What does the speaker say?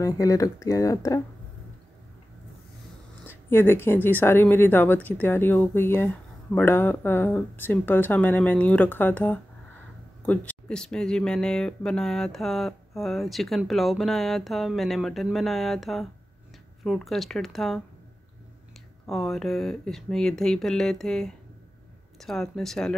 के लिए रख दिया जाता है। ये देखें जी, सारी मेरी दावत की तैयारी हो गई है। बड़ा सिंपल सा मैंने मेन्यू रखा था कुछ। इसमें जी मैंने बनाया था चिकन पुलाव बनाया था, मैंने मटन बनाया था, फ्रूट कस्टर्ड था और इसमें ये दही भल्ले थे, साथ में सैलड।